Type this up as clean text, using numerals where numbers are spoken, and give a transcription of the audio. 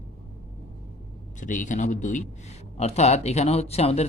Sorry, এখানে হবে 2। অর্থাৎ এখানে হচ্ছে আমাদের।